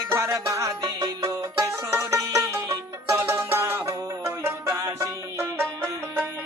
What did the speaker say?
ঘর বাঁধিল কিশোরী, চলো না হই উদাসী।